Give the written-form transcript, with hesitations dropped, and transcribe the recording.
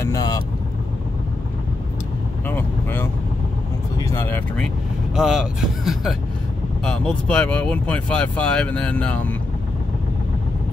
Oh, well, hopefully he's not after me. Multiply by 1.55 and then